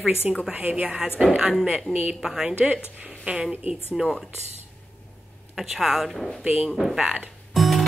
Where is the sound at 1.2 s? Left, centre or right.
Centre.